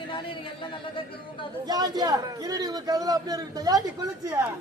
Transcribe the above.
நானே எனக்கு எல்லாம் நல்லதா இருக்குது உங்க அது. ஏன்டியா இருடி, உங்க கதெல்லாம் அப்படியே இருக்கட்டும். ஏன்டி குளிச்சியா?